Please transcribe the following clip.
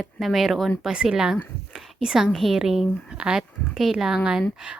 Na mayroon pa silang isang hearing at kailangan.